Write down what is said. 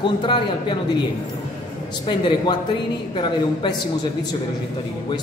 Contrari al piano di rientro, spendere quattrini per avere un pessimo servizio per i cittadini.